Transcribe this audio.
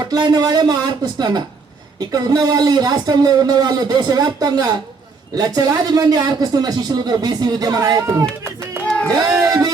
కొట్లాడిన వాడే మా ఆర్ కృష్ణన్న. ఇక్కడ ఉన్న వాళ్ళు, ఈ రాష్ట్రంలో ఉన్న వాళ్ళు, దేశవ్యాప్తంగా లక్షలాది మంది ఆర్ కృష్ణన్న శిష్యులు ఉన్నారు, బీసీ ఉద్యమ నాయకులు. జై.